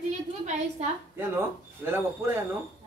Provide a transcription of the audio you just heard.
Ahí está. Ya no, del agua pura ya no.